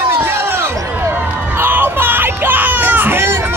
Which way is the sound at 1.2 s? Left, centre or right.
Right.